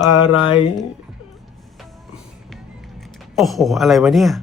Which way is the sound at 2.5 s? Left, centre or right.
Centre.